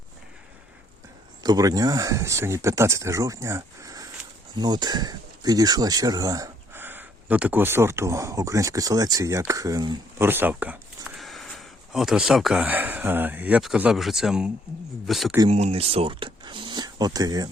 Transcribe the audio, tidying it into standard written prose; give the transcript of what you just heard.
Доброго дня, сьогодні 15 жовтня. Ну от підійшла черга до такого сорту української селекції, як Русавка. От Русавка, я б сказав, що це високоімунний сорт. От.